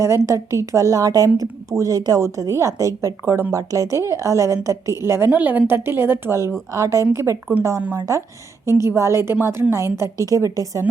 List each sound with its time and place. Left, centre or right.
0.0 s a woman's voice: right
5.3 s a woman's voice: right
6.7 s a woman's voice: right
7.5 s speech: centre
7.9 s speech: right
9.0 s a woman's voice: right
10.2 s a woman's voice: right